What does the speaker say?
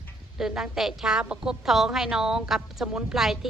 เดินตั้งแต่เช้าประคบท้องให้น้องกับสมุนไพรที่